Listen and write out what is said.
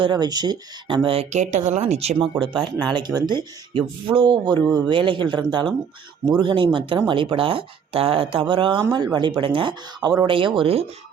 வச்சு நம்ம கேட்டதெல்லாம் நிச்சயமாக கொடுப்பார். நாளைக்கு வந்து எவ்வளோ ஒரு வேலைகள் இருந்தாலும் முருகனை மாத்திரம் வழிபட தவறாமல் வழிபடுங்க. அவருடைய ஒரு.